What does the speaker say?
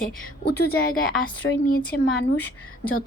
উঁচু জায়গায় আশ্রয় নিয়েছে মানুষ। যত।